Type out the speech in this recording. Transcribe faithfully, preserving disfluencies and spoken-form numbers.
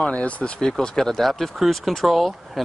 On is this vehicle's got adaptive cruise control and